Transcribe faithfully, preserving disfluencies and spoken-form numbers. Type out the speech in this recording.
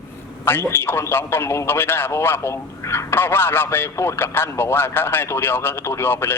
ไปกี่คนสองคนผมก็ไม่ได้ เพราะว่าผม เพราะว่าเราไปพูดกับท่านบอกว่าถ้าให้ตัวเดียวก็คือตัวเดียวไปเลย